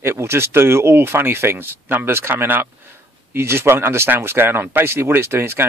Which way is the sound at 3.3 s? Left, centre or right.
Right.